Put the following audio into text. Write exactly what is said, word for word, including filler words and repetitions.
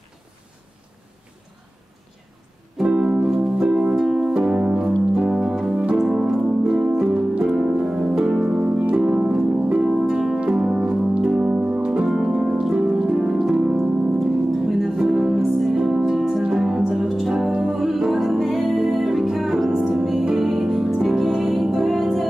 When I find myself in times of trouble, Mother Mary comes to me, speaking words.